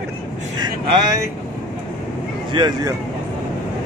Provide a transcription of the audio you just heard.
हाय। जी हाँ, जी हाँ।